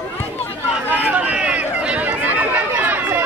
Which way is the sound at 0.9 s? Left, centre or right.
Centre.